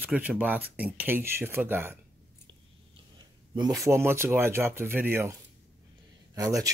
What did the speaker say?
Description box in case you forgot. Remember 4 months ago I dropped a video and I let you